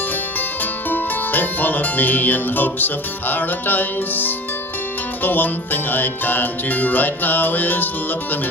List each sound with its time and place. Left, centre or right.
0.8 s music: left